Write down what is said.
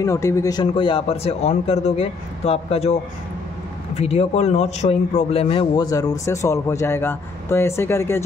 Notification को यहाँ पर से ऑन कर दोगे तो आपका जो video call not showing problem है वो ज़रूर से सॉल्व हो जाएगा। तो ऐसे करके।